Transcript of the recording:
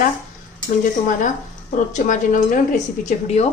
म्हणजे तुम्हाला रोजचे माझे नवनवीन रेसिपीचे व्हिडिओ.